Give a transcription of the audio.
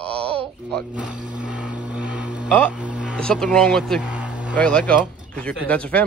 Oh, fuck. Oh, there's something wrong with the... All right, let go, because your condenser fan.